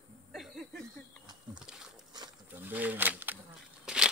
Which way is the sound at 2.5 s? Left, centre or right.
Right.